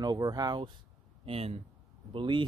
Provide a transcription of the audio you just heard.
Over house, and believe.